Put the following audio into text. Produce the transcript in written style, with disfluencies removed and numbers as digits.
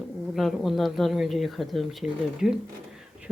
Bunlar onlardan önce yıkadığım şeyler dün.